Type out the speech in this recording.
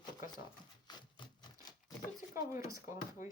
Показати. Це цікавий розклад.